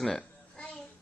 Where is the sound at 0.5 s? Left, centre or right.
Left.